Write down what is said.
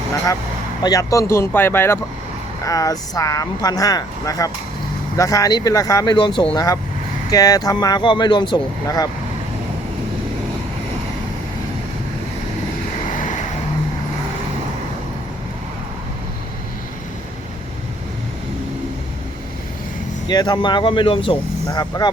นะครับ ประหยัดต้นทุนไปใบละ3,500นะครับ ราคานี้เป็นราคาไม่รวมส่งนะครับ แกทำมาก็ไม่รวมส่งนะครับ แกทำมาก็ไม่รวมส่งนะครับ แล้วก็